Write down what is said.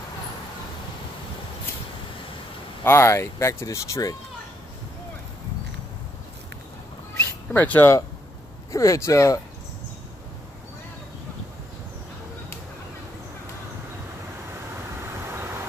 All right, back to this trick. Come here, Chuck. Come here, Chuck.